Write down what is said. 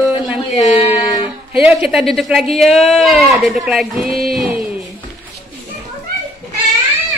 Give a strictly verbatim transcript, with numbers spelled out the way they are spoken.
Nanti. Ayo kita duduk lagi yuk, duduk lagi.